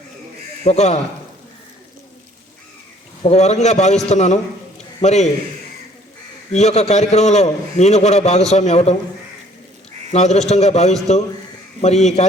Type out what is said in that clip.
ఒక వరంగా భావిస్తున్నాను. మరి ఈ యొక్క కార్యక్రమంలో నేను కూడా భాగస్వామి అవటం నా అదృష్టంగా భావిస్తూ మరి ఈ.